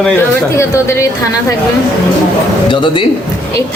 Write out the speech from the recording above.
যবে থেকে তোদের এই থানা থাকবে। যতদিন এই।